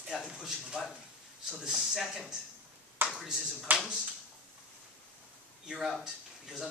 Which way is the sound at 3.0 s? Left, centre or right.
Right.